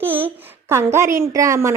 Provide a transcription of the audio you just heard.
కంగారేంట్రా, మన